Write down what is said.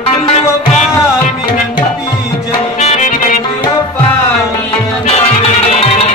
کلي وفا مینه نه پیژني، کلي وفا مینه نه.